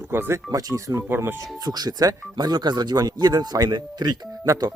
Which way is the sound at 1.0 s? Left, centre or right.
Right.